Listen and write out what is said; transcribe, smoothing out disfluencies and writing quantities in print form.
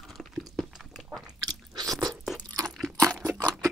(no speech)